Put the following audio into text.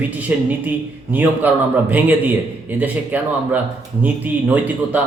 ব্রিটিশের নীতি নিয়ম কানুন আমরা ভেঙে দিয়ে এদেশে কেন আমরা নীতি নৈতিকতা।